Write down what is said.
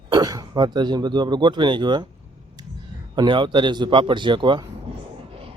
માતાજીને બધું આપણે ગોઠવી નાખ્યું હે અને આવતા રહીશું પાપડ શેકવા.